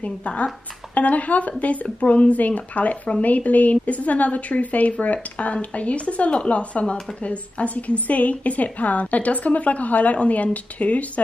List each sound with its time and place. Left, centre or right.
0.0 s speech: left